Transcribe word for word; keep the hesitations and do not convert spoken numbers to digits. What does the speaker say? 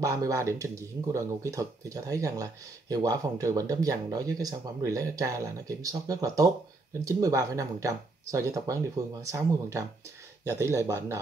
ba mươi ba điểm trình diễn của đội ngũ kỹ thuật thì cho thấy rằng là hiệu quả phòng trừ bệnh đốm vằn đối với cái sản phẩm Relax Extra là nó kiểm soát rất là tốt, đến chín mươi ba phẩy năm phần trăm so với tập quán địa phương khoảng sáu mươi phần trăm, và tỷ lệ bệnh.